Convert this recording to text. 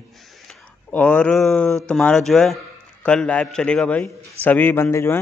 और तुम्हारा जो है कल लाइव चलेगा भाई, सभी बंदे जो हैं।